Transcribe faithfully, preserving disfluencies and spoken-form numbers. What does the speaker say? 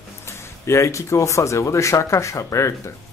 E aí o que que eu vou fazer? Eu vou deixar a caixa aberta.